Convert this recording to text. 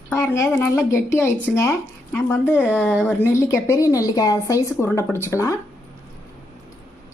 பாருங்கள், இது நல்லா கெட்டி ஆயிடுச்சுங்க. நம்ம வந்து ஒரு நெல்லிக்காய், பெரிய நெல்லிக்காய் சைஸுக்கு உருண்டை பிடிச்சிக்கலாம்.